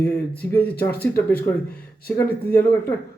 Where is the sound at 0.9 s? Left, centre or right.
Left.